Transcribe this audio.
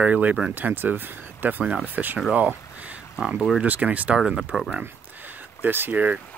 Very labor intensive, definitely not efficient at all. But we were just getting started in the program. This year,